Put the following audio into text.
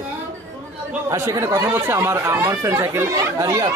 আর সেখানে কথা বলছে আমার ফ্রেন্ড সার্কেল রিয়াদ।